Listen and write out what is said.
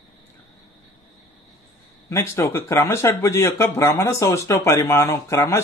Next ఒక క్రమ షడ్భుజి యొక్క భ్రమణ సౌష్ఠవ పరిమాణం. క్రమ